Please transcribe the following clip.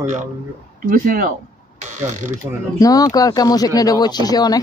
Já vím, jo. To by si nedal. Já, že bych to nedal. No, Klárka mu řekne do očí, že ho.